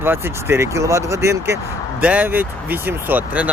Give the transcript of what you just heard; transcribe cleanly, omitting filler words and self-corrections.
24 кВт годинки, 9800.